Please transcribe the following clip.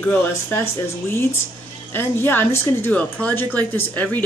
Grow as fast as weeds. And yeah, I'm just going to do a project like this every day.